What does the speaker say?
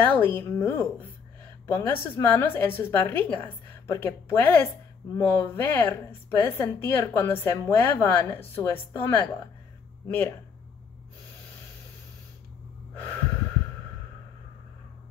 Belly move. Ponga sus manos en sus barrigas porque puedes mover, puedes sentir cuando se muevan su estómago. Mira.